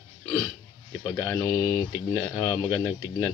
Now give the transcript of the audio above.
Di pa gaanong magandang tignan.